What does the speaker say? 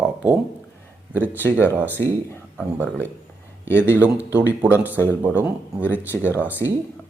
பார்ப்போம். விருச்சிக ராசி அன்பர்களே, எதிலும் துடிப்புடன் செயல்படும் விருச்சிக ராசி.